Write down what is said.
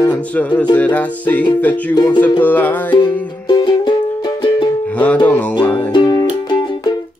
Answers that I seek that you won't supply. I don't know why.